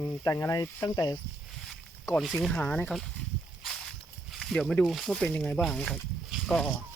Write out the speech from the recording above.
แต่งอะไรตั้งแต่ ก่อนสิงหานะครับ เดี๋ยวมาดูว่าเป็นยังไงบ้างนะครับ ก็